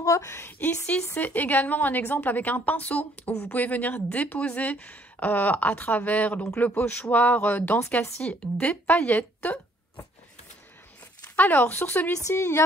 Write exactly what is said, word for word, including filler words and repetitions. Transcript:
Ici, c'est également un exemple avec un pinceau où vous pouvez venir déposer euh, à travers donc, le pochoir, euh, dans ce cas-ci, des paillettes. Alors, sur celui-ci, il n'y a